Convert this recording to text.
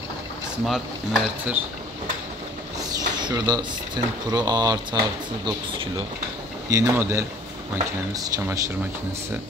Smart Inverter. Şurada Steam Pro A++ 9 kilo. Yeni model makinemiz, çamaşır makinesi.